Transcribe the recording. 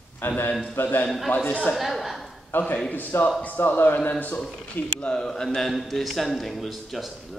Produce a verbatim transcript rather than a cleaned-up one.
And then, but then like I could this. start lower. Okay, you could start start lower and then sort of keep low, and then the ascending was just.